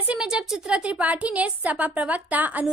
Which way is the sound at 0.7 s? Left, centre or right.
Centre.